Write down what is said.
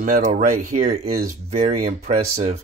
Metal right here is very impressive.